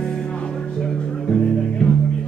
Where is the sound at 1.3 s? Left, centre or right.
Left.